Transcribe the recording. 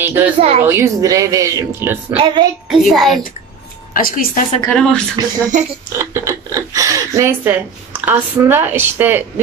Göz nuru. 100 liraya veririm kilosunu. Evet, güzel. Aşkı istersen kara varsa. Neyse. Aslında işte.